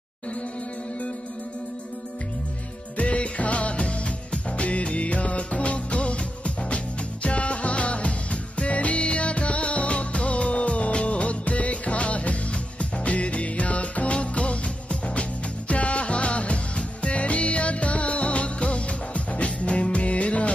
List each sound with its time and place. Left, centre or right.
3.0 s music: left